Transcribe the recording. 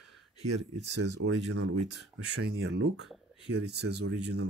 Here it says original with a shinier look. Here it says original.